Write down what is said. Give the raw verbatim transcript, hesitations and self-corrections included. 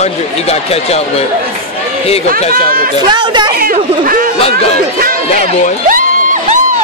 He got to catch up with. He ain't gonna catch up with that. Slow down. Let's go. That boy.